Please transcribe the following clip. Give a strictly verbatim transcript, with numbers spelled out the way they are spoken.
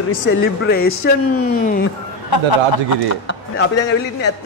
Celebration. The Rajagiri. අපි දැන් ඇවිල්ලා ඉන්නේ.